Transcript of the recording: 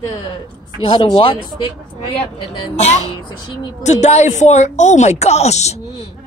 You had a what? On a stick, right? Yep. And then the sashimi plate. To die for. Oh my gosh!